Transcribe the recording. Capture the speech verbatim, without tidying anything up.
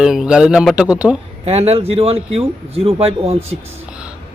গাড়ির নাম্বারটা কত? N L zero one Q zero five one six.